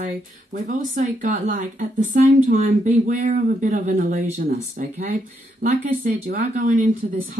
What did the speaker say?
We've also got, like, at the same time, beware of a bit of an illusionist, okay? Like I said, you are going into this